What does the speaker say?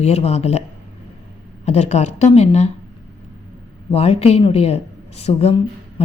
உயர்வாகலை. அதற்கு அர்த்தம் என்ன? வாழ்க்கையினுடைய சுகம்.